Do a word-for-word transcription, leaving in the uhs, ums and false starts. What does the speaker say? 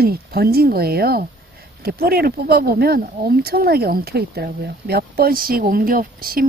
번진 거예요. 이렇게 뿌리를 뽑아보면 엄청나게 엉켜 있더라고요. 몇 번씩 옮겨 심.